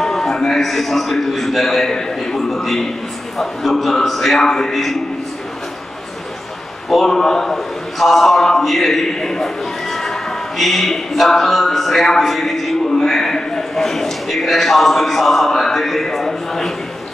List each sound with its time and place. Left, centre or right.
0.0 s a man's voice: centre
6.9 s a man's voice: centre